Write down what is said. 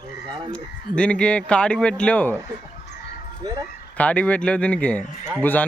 దీనికి కాడికి పెట్టలేవు, కాడికి పెట్టలేవు దీనికి భుజానికి.